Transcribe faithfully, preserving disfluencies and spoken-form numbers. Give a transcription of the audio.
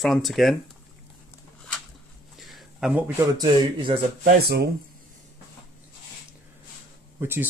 Front again. And what we've got to do is there's a bezel which is